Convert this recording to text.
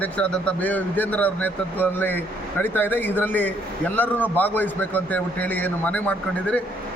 ಅಧ್ಯಕ್ಷರಾದಂಥ ಬಿ ವಿಜೇಂದ್ರ ಅವರ ನೇತೃತ್ವದಲ್ಲಿ ನಡೀತಾ ಇದೆ. ಇದರಲ್ಲಿ ಎಲ್ಲರೂ ಭಾಗವಹಿಸಬೇಕು ಅಂತ ಹೇಳ್ಬಿಟ್ಟು ಹೇಳಿ ಏನು ಮನೆ ಮಾಡ್ಕೊಂಡಿದ್ದೀರಿ.